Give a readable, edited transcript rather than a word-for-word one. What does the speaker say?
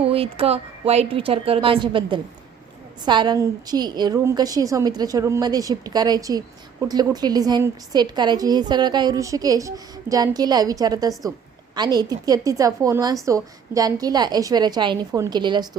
तू इतकं वाईट विचार करत माझ्याबद्दल. सारंगची रूम कशी सौमित्राच्या रूममध्ये शिफ्ट करायची, कुठली कुठली डिझाईन सेट करायची, हे सगळं काही ऋषिकेश जानकीला विचारत असतो. आणि तितक्यात तिचा फोन वाजतो. जानकीला ऐश्वर्याच्या आईने फोन केलेला असतो.